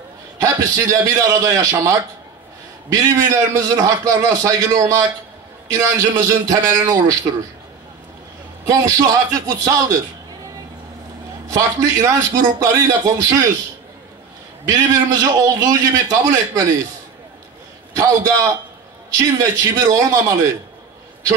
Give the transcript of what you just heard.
Hepsiyle bir arada yaşamak, birbirlerimizin haklarına saygılı olmak inancımızın temelini oluşturur. Komşu hakkı kutsaldır. Farklı inanç gruplarıyla komşuyuz. Birbirimizi olduğu gibi kabul etmeliyiz. Kavga, kin ve kibir olmamalı.